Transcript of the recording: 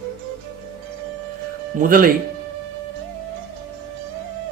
முதலை.